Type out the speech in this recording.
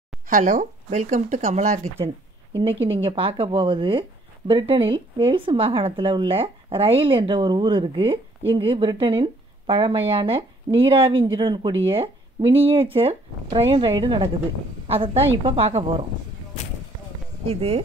Hello, welcome to Kamala kitchen. இன்றைக்கி நீங்கள் பார்க்க போவது பிரிட்டனில் வேல்ஸ் மாகாணத்தில் உள்ள ரயில் என்ற ஒரு ஊர் இருக்குது. இங்கு பிரிட்டனின் பழமையான நீராவி இன்ஜினுடன் கூடிய miniature train ride நடக்குது. அதைத்தான் இப்போ பார்க்க போகிறோம். இது.